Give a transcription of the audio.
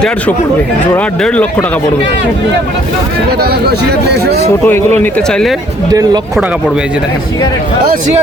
150 পড়বে, জোড়া 1.5 লক্ষ টাকা পড়বে। ছোট এগুলো নিতে চাইলে 1.5 লক্ষ টাকা পড়বে। এই যে দেখেন।